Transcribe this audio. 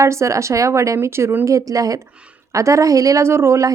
जाडसर अशा या वड्या मी चिरून घेतल्या आहेत. आता राहिलेला जो रोल आहे.